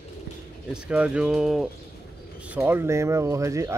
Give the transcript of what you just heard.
इसका जो salt name है वो है जी।